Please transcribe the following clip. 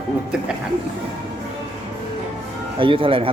ราชการ อายุเท่าไหร่นะครับ?